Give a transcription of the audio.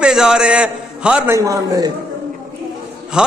पे जा रहे हैं, हार नहीं मान रहे।